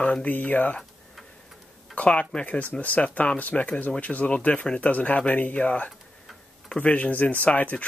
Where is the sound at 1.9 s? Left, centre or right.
Left.